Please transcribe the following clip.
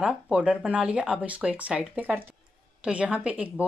Powder बना लिया। अब इसको एक साइड पे करते। तो यहाँ पे एक।